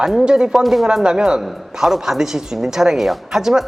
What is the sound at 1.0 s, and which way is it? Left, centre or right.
A man's voice, centre.